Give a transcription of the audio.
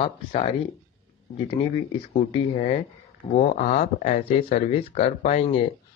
आप सारी जितनी भी स्कूटी है वो आप ऐसे सर्विस कर पाएंगे।